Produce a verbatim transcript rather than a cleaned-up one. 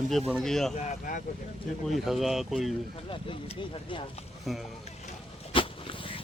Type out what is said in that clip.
جے بن گئے آ۔ ایہہ کوئی ہیگا کوئی۔ ہاں۔